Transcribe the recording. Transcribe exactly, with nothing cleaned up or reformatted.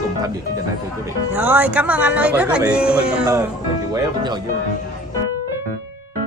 Cùng tham dự chương trình này thưa quý vị. Rồi, cảm ơn anh Louis rất là nhiều. Cảm ơn Cảm ơn chị Quéo cũng như Hoàng Dương.